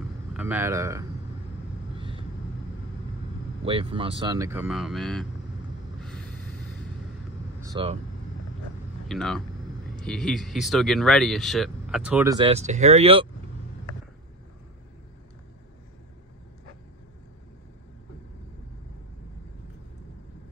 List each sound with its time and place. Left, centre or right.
0.3 s speech: centre
2.0 s vehicle: centre
3.6 s speech: centre
5.9 s a sound: centre
7.6 s speech: centre
9.0 s speech: centre